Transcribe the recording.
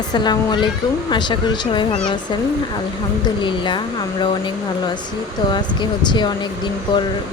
আসসালামু আলাইকুম, আশা করি সবাই ভালো আছেন। আলহামদুলিল্লাহ আমরা অনেক ভালো আছি। তো আজকে হচ্ছে অনেক দিন পর।